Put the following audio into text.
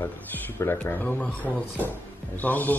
Het is super lekker. Oh mijn god. Waarom